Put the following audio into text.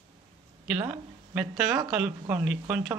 ఇలా మెత్తగా కలుపుకోండి. కొంచెం.